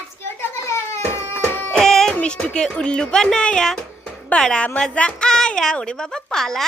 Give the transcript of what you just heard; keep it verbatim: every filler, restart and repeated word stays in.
এ মিষ্টুকে উল্লু বানায়া বড়া মজা আয়া। ওরে বাবা, পালা।